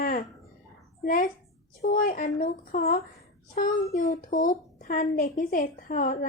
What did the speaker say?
และช่วยอนุเคราะห์ช่อง YouTube ทันเด็กพิเศษถอด